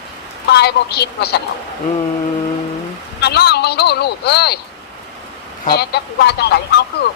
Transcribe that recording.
บายบ่คิดว่าซั่นเอา อืม อ่ะลองมึงดูลูกเอ้ย ครับ แม่จะสิว่าจังไดเอาคือ